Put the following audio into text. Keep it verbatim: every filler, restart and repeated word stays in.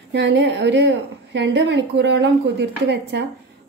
ഞാൻ ഒരു രണ്ട് മണിക്കൂറോളം കുതിർത്ത് വെച്ച